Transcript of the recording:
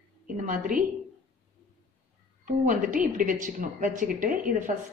இந்த மாதிரி பூ வந்துட்டு இப்படி வச்சுக்கணும். வச்சுக்கிட்டு இதை ஃபஸ்ட்.